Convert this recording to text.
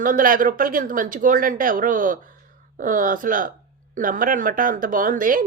250 రూపాయలకి ఇంత మంచి గోల్డ్ అంటే ఎవరు అసలు నమ్మరనమాట, అంత బాగుంది.